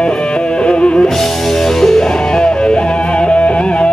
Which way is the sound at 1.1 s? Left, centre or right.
Centre.